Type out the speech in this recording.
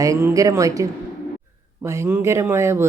ഭയങ്കരമായ.